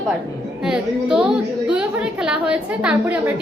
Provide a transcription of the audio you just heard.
হ্যাঁ, তো 2 ওভারে খেলা হয়েছে, তারপরে আমরা।